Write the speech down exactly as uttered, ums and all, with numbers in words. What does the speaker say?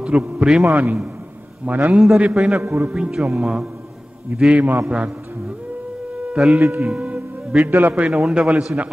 ప్రేమాని మనందరిపైన కురిపించు అమ్మా. ఇదే మా ప్రార్థన. తల్లికి బిడ్డలపైన ఉండవలసిన.